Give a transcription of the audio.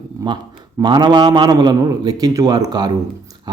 మానవామానములను లెక్కించువారు car.